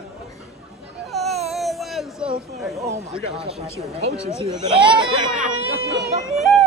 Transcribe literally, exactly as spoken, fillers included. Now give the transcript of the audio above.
Oh, that's so funny. Oh my gosh, I'm sure coaches here. Yeah.